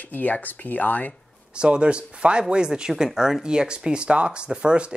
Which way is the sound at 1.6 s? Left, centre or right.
Right.